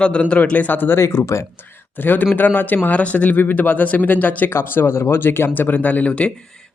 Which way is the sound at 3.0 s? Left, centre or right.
Left.